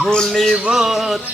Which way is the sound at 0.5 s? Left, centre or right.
Centre.